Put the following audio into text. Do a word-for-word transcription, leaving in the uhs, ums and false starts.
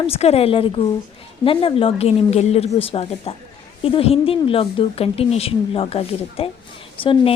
ನಮಸ್ಕಾರ ಎಲ್ಲರಿಗೂ, ನನ್ನ ವ್ಲಾಗ್ಗೆ ನಿಮಗೆಲ್ಲರಿಗೂ ಸ್ವಾಗತ. ಇದು ಹಿಂದಿನ ವ್ಲಾಗ್ದು ಕಂಟಿನ್ಯೂಷನ್ ವ್ಲಾಗ್ ಆಗಿರುತ್ತೆ. ಸೊ.